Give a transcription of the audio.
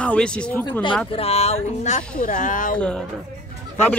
Esse suco integral, natural. Cara.